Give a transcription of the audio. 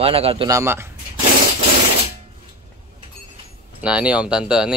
Mana kartu nama? Nah ini Om Tante,